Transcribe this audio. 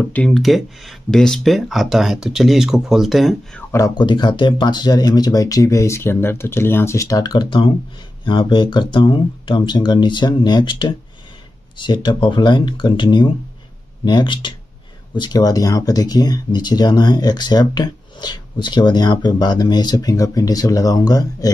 14 के बेस पे आता है। तो चलिए इसको खोलते हैं और आपको दिखाते हैं। 5000 mAh battery भी है इसके अंदर। तो चलिए यहाँ से स्टार्ट करता हूँ, यहाँ पे करता हूँ terms and condition, next, setup offline, continue, next. उसके बाद यहाँ पे देखिए नीचे जाना है, एक्सेप्ट। उसके बाद यहाँ पे बाद में ये सब फिंगरप्रिंट ये सब लगाऊंगा।